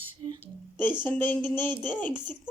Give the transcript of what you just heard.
Dash'in rengi neydi? Eksik.